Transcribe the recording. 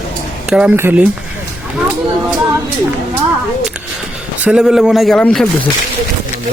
Carrom খেলি, ছেলেপেলে মনে হয় ক্যারাম খেলতেছে।